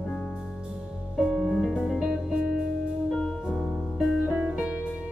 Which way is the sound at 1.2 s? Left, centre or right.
Centre.